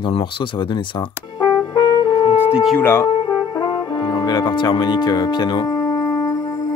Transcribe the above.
Dans le morceau, ça va donner ça. Un petit EQ là. Je vais enlever la partie harmonique piano.